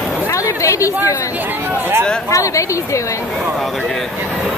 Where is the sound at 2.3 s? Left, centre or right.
Left.